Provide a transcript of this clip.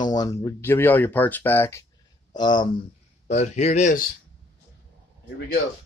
One. We give you all your parts back. But here it is. Here we go.